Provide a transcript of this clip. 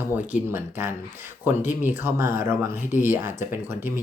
โมยกินเหมือนกัน คนที่มีเข้ามาระวังให้ดีอาจจะเป็นคนที่มี